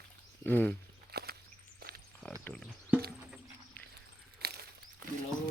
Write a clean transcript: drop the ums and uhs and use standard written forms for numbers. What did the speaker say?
ఆటోలు.